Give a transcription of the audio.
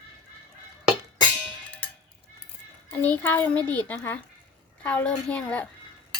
อันนี้ข้าวยังไม่ดีดนะคะ ข้าวเริ่มแห้งแล้ว